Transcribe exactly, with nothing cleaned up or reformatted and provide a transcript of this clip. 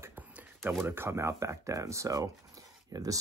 that would have come out back then. So yeah, this